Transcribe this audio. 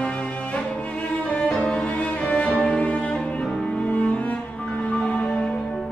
(no speech)